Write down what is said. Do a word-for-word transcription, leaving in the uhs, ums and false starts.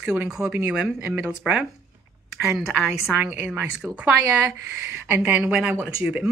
School in Corby Newham in Middlesbrough, and I sang in my school choir. And then when I wanted to do a bit